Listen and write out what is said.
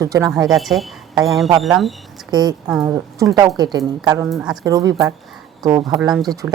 সূচনা হয়ে গেছে, তাই আমি ভাবলাম আজকে চুলটাও কেটে নিই, কারণ আজকে রবিবার। তো ভাবলাম যে চুলটা।